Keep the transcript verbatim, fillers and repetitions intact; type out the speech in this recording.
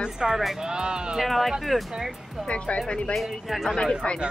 I'm starving. And I like food. Can I try a tiny bite? Yeah, I'll make it tiny.